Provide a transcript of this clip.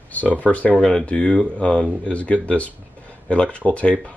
So first thing we're going to do is get this electrical tape.